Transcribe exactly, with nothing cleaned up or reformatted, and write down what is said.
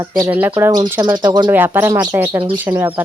ಎಲ್ಲ ಕೂಡ ಹುಣಸೆ ಮರ ತಗೊಂಡು ವ್ಯಾಪಾರ ಮಾಡ್ತಾ ಇರ್ತಾರೆ, ಹುಣಸೆ ಹಣ್ಣು ವ್ಯಾಪಾರ.